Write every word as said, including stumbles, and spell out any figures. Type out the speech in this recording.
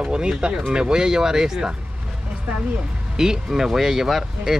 Bonita. Me voy a llevar esta. Está bien. Y me voy a llevar esta.